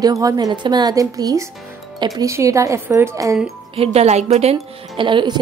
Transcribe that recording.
बहुत मेहनत से बनाते हैं, please appreciate our efforts and hit the like button. And अगर इस